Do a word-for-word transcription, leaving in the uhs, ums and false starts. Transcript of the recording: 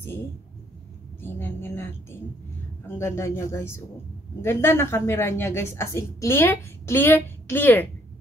See? Tingnan nga natin. Ang ganda niya, guys, oh. Ang ganda ng camera niya, guys. As in, clear, clear, clear.